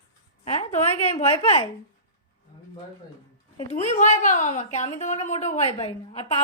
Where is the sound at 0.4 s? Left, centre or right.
Left.